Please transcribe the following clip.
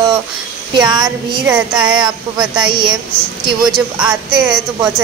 प्यार भी रहता है। आपको पता ही है कि वो जब आते हैं तो बहुत।